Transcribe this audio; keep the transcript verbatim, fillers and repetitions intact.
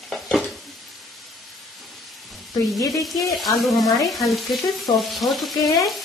तो ये देखिए आलू हमारे हल्के से सॉफ्ट हो चुके हैं।